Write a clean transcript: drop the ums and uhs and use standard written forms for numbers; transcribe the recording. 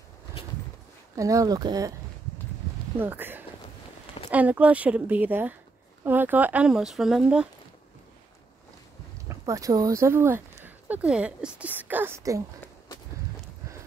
And now look at it. Look. And the glass shouldn't be there. I like our animals, remember? Bottles everywhere. Look at it, it's disgusting.